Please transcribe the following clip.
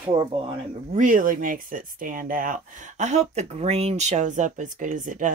Horrible on it. It really makes it stand out. I hope the green shows up as good as it does.